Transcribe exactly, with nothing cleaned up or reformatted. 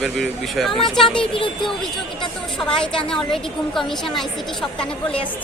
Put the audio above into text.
আমার বিষয়ে আপনি কিছু বলবেন? যাদের বিরুদ্ধে অভিযোগ, এটা তো সবাই জানে অলরেডি, গুম কমিশন, আইসিটি সবখানে বলে আসছে।